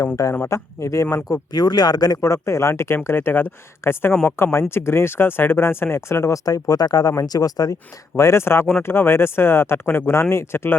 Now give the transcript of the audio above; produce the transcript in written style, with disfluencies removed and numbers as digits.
ఉంటాయన్నమాట. ఇవి మనకు purely organic product, ఎలాంటి కెమికల్ అయితే కాదు. ఖచ్చితంగా మొక్క మంచి గ్రీనిష్గా సైడ్ బ్రాంచ్ అని ఎక్సలెంట్గా వస్తాయి. పూత కాదా మంచిగా వస్తుంది. వైరస్ రాకున్నట్లుగా వైరస్ తట్టుకునే గుణాన్ని చెట్ల.